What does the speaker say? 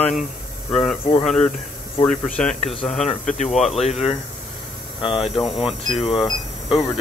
Running at 440% because it's a 150 watt laser. I don't want to overdo.